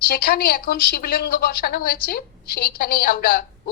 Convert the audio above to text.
সেখানে এখন শিবলিঙ্গ বসানো হয়েছে, সেইখানেই আমরা।